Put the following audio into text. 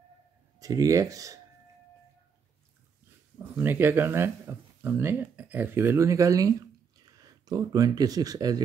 3x। हमने क्या करना है, अब हमने x की वैल्यू निकालनी है, तो 26 एज।